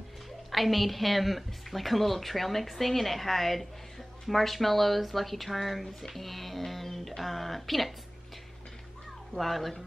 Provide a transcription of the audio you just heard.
I made him like a little trail mix thing, and it had marshmallows, Lucky Charms, and peanuts. Wow, I look